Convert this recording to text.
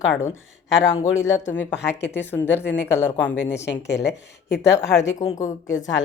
काढून ह्या रांगोळीला तुम्ही पहा किती सुंदर तिने कलर कॉम्बिनेशन केलं आहे. इथं हळदी कुंकू झालं.